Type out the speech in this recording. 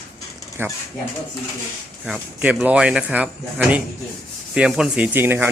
ครับ เตรียมพ่นสีจริง ครับ เก็บรอยนะครับ อันนี้ เตรียมพ่นสีจริงนะครับ